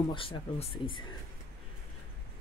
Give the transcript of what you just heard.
Vou mostrar pra vocês.